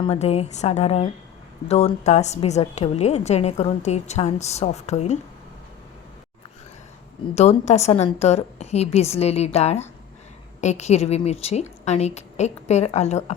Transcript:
मध्ये साधारण 2 तास भिजत ठेवली आहे, जेणेकरून ती छान सॉफ्ट होईल. 2 तासानंतर ही भिजलेली डाळ, एक हिरवी मिरची आणि एक पेर आलं.